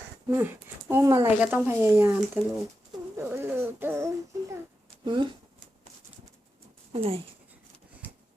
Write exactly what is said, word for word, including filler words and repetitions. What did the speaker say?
มาอุ้มอะไรก็ต้องพยายามจ้ะลูก หนูหนูเดินไม่ได้ หืม อะไร